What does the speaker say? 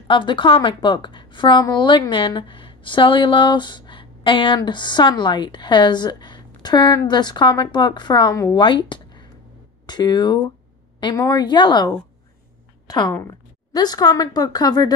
Of the comic book from lignin, cellulose, and sunlight has turned this comic book from white to a more yellow tone. This comic book cover